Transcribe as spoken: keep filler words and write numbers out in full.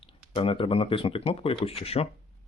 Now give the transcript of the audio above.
Певне, треба натиснути кнопку якусь чи що.